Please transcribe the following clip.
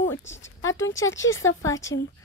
Atunci ce să facem?